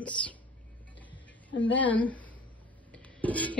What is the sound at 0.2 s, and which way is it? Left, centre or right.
Speech, centre.